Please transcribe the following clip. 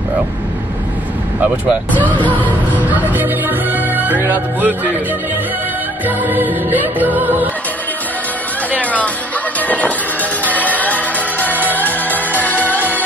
Bro. Which way? Figured out the Bluetooth. I did it wrong.